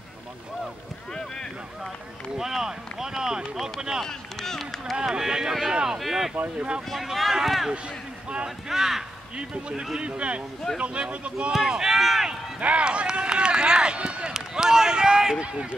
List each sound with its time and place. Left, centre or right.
2.3 s speech: centre
4.0 s speech: centre
4.9 s speech: centre
5.9 s speech: centre
6.3 s speech: right
6.9 s speech: centre
9.4 s speech: right
11.6 s speech: centre
12.0 s speech: centre
12.5 s speech: right
14.3 s speech: centre